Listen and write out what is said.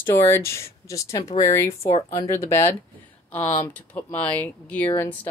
Storage, just temporary for under the bed, to put my gear.